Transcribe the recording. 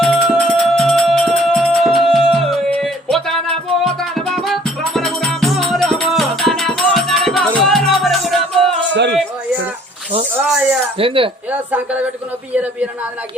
పోతానా పోతానా బాబా రామ రఘు రామ రామ. సరే. ఏంది? సంకల పెట్టుకున్న బియ్యర బీర నాది నాకు.